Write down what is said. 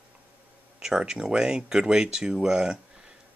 Charging away. Good way to